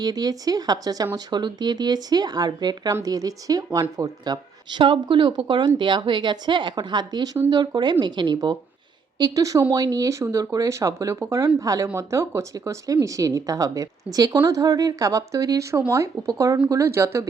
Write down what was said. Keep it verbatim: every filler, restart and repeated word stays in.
দিয়ে দিয়েছি, হাফ চা চামচ হলুদ দিয়ে দিয়েছি, আর ব্রেড ক্রাম দিয়ে দিচ্ছি one fourth cup. সবগুলো উপকরণ দেয়া হয়ে গেছে। এখন হাত দিয়ে সুন্দর করে মেখে নিব। একটু সময় নিয়ে সুন্দর করে সবগুলো উপকরণ ভালো মতো কচলে কচলে মিশিয়ে নিতে হবে। যে কোনো ধরনের কাবাব তৈরির সময় উপকরণগুলো যত